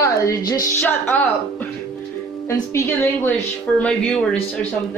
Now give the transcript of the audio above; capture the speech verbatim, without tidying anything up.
Just shut up and speak in English for my viewers or something.